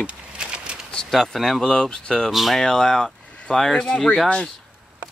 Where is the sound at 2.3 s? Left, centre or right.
Centre.